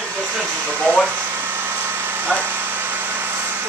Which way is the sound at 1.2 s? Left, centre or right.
Right.